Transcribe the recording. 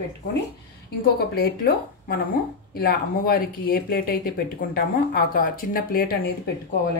పెట్టుకొని ఇంకొక ప్లేట్లో మనము ఇలా అమ్మవారికి ఏ ప్లేట్ అయితే పెట్టుకుంటామో ఆ చిన్న ప్లేట్ అనేది పెట్టుకోవాలి.